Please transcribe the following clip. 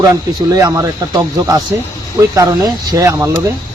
পুরান কিছু লই আমার একটা টকঝোক আছে, ওই কারণে সে আমার লগে।